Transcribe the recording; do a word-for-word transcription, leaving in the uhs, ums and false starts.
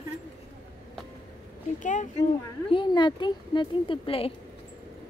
Be careful. Here, nothing, nothing to play.